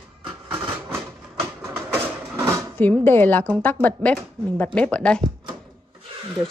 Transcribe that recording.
Phím đề là công tắc bật bếp, mình bật bếp ở đây. Điều